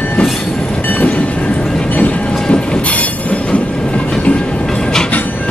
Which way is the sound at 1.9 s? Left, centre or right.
Left.